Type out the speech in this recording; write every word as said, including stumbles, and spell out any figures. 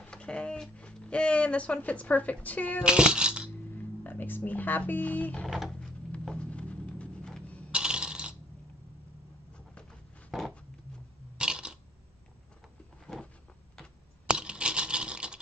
Okay, yay, and this one fits perfect too. That makes me happy.